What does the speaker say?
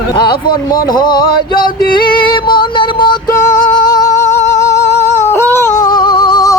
আপন মন হয় যদি মনের মতো।